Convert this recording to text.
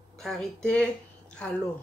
Karité aloe.